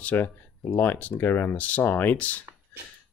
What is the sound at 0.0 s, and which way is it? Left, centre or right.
Speech, left.